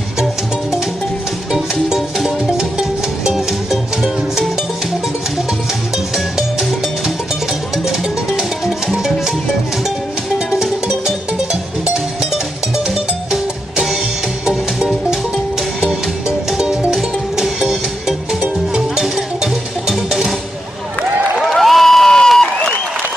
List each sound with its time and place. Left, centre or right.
0.2 s music: centre
6.1 s music: centre
7.7 s music: centre
10.5 s music: centre
19.1 s music: centre
21.4 s crowd: centre